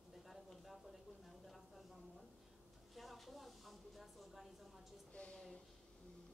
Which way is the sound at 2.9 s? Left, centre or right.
Centre.